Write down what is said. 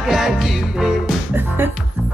Got you, babe.